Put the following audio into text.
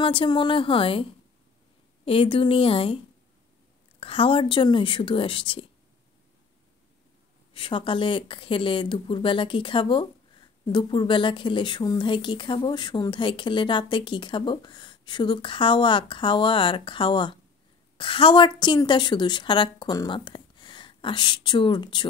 মাঝে মনে হয় এই দুনিয়ায় খাওয়ার জন্যই শুধু আসছি। সকালে খেলে দুপুরবেলা কি খাবো, দুপুরবেলা খেলে সন্ধ্যায় কি খাবো, সন্ধ্যায় খেলে রাতে কি খাবো, শুধু খাওয়া খাওয়া আর খাওয়া, খাওয়ার চিন্তা শুধু সারাক্ষণ মাথায়। আশ্চর্য।